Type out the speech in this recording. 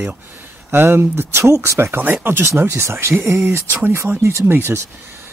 The torque spec on it, I've just noticed actually, is 25 Newton meters.